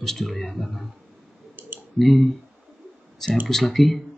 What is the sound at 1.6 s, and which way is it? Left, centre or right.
Clicking, right.